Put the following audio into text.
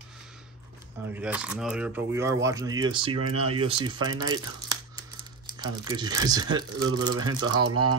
I don't know if you guys know here, but we are watching the UFC right now, UFC Fight Night. Kind of gives you guys a little bit of a hint of how long.